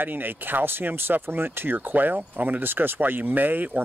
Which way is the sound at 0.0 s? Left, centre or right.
Right.